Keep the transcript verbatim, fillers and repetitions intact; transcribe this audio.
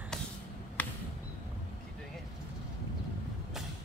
Keep doing it.